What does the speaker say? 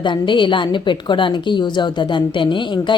అండి, ఇలా అన్ని పెట్టుకోవడానికి యూజ్ అవుతుంది అంతేని. ఇంకా.